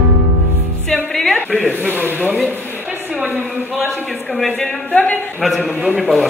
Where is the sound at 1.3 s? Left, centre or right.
Left.